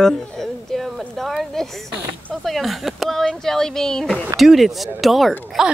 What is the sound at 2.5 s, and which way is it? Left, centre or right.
Speech, centre.